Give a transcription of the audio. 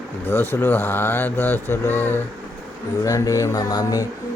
దోస్తులు, హాయ్ దోస్తులు, చూడండి మా మమ్మీ.